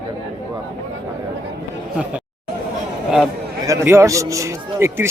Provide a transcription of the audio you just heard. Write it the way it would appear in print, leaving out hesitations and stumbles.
Viewers, 31।